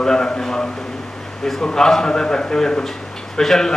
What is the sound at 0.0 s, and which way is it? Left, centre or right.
A man's voice, centre.